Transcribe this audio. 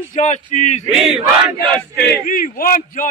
Justice. We want justice. We want justice.